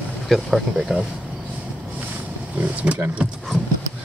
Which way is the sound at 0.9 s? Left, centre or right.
Centre.